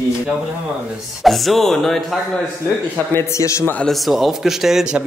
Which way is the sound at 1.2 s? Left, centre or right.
Centre.